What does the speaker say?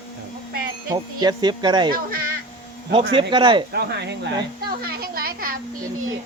68 6 70ก็ได้ 95 60ก็ได้ 95แห่งหลาย 95แห่งหลายค่ะ ปีนี้